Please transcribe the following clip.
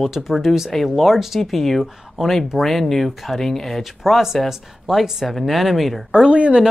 To produce a large GPU on a brand new cutting edge process like 7 nanometer. Early in the